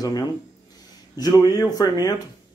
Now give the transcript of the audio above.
ou menos. Diluí o fermento.